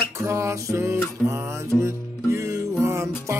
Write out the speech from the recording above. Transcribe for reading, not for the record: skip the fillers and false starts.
Cross those lines with you, I'm